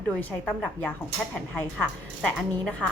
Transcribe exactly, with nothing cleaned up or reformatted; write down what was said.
โดยใช้ตำรับยาของแพทย์แผนไทยค่ะ แต่อันนี้นะคะ